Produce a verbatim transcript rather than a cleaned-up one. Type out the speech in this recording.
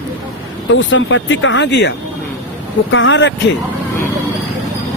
तो उस संपत्ति कहाँ गया, वो कहाँ रखे?